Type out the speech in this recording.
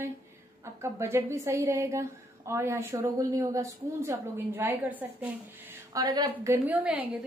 आपका बजट भी सही रहेगा और यहाँ शोरगुल नहीं होगा, सुकून से आप लोग एंजॉय कर सकते हैं। और अगर आप गर्मियों में आएंगे तो।